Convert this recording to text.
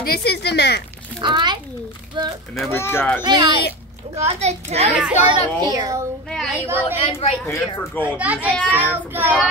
This is the map. And then we've got We start up here. We will end right here. Pan for gold using sand from the bottom.